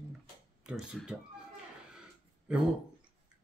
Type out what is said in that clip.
To je to. Evo,